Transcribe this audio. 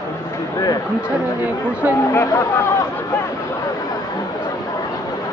경찰에 고소했는데.